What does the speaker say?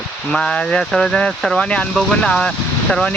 माझ्या सर्वजण सर्वांनी अनुभवून सर्वांनी.